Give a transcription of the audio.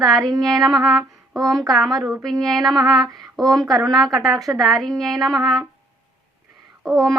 ధారిణ్యై నమః. ఓం కామరూపిణ్యై నమః. ఓం కరుణాకటాక్షధారిణ్యై నమః. ఓం.